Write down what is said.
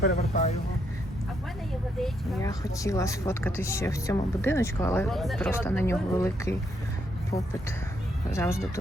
Перевертаю його. Я хотіла сфоткати ще в цьому будиночку, але просто на нього великий попит. Завжди тут.